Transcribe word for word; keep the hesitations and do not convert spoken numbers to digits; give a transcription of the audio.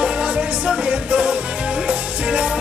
Pensamiento.